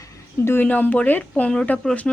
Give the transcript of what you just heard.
2 নম্বরের 15টা প্রশ্ন।